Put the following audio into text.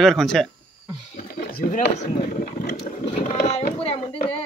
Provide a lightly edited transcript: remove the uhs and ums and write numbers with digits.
खनसे। जोहोनांगौसोमोन। आयं बोराया मोनदोंनो।